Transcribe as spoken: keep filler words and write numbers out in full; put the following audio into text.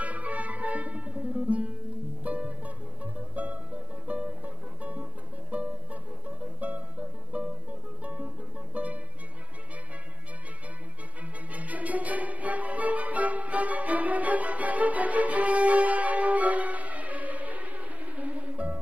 (no speech)